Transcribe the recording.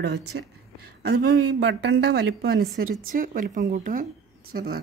ഇവിടെ വെച്ച് അതിപ്പോൾ ഈ ബട്ടണിന്റെ വലിപ്പം അനുസരിച്ച് വലിപ്പം കൂട്ടുക, ചെറുതാക്കുക.